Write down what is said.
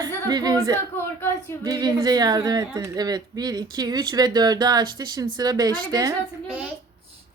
Korka korka açıyor böyle. Birbirinize yardım ettiniz. Evet. 1, 2, 3 ve 4'ü açtı. Şimdi sıra 5'te. Hani beşi hatırlıyorum. 5.